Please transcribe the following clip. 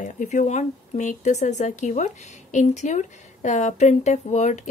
If you want make this as a keyword, include printf word.